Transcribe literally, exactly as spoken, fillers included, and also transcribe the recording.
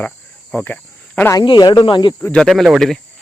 Okay ಅಣ್ಣ, ಹಂಗೆ ಎರಡನ್ನೂ ಹಂಗೆ ಜೊತೆ ಮೇಲೆ ಹೊಡೀರಿ.